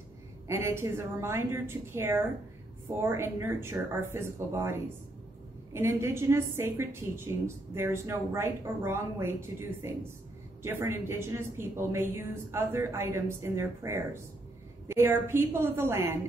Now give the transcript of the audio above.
and it is a reminder to care for and nurture our physical bodies. In Indigenous sacred teachings, there is no right or wrong way to do things. Different Indigenous people may use other items in their prayers. They are people of the land.